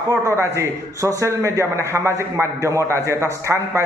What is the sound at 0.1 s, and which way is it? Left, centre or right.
A man's voice, right.